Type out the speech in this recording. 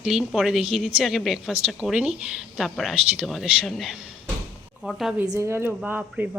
Clean, পরে দেখিয়ে দিচ্ছি, আগে ব্রেকফাস্টটা করে নিই, তারপর আসছি তোমাদের সামনে। কটা বেজে গেল, বাপরে।